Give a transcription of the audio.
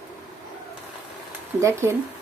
দেখেন।